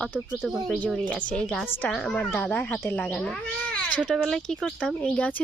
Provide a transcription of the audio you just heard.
ওতপ্রোতভাবে জড়িয়ে আছে। এই গাছটা আমার দাদার হাতে লাগানো। ছোটবেলায় কি করতাম, এই গাছে।